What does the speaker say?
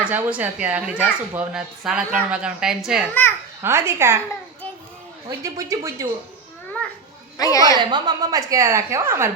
જવું છે અત્યારે, આગળ જાશું ભવનાથ. 3:30 વાગ્યાનો ટાઈમ છે. હા દીકા, ઉજ્જુ બુજ્જુ બુજ્જુ બોલે, મમ્મા મમ્મા જ કહેવા રાખે હો અમાર.